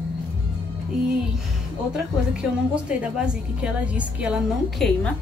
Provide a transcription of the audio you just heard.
E outra coisa que eu não gostei da Basic, que ela disse que ela não queima.